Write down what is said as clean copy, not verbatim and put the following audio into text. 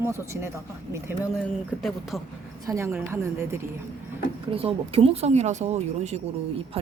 숨어서 지내다가 이미 되면은 그때부터 사냥을 하는 애들이에요. 그래서 뭐 교목성이라서 이런 식으로 이파리.